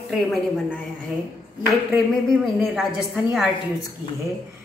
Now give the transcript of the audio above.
Tray मैंने बनाया है। ये ट्रे में भी मैंने राजस्थानी आर्ट यूज़ की है।